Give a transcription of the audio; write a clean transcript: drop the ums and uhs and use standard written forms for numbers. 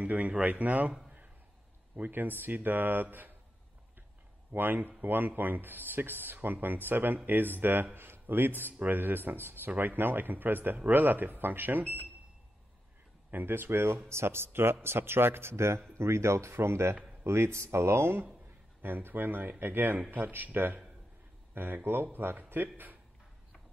Doing right now, we can see that 1.6, 1.7 is the leads resistance. So right now I can press the relative function, and this will subtract the readout from the leads alone. And when I again touch the glow plug tip,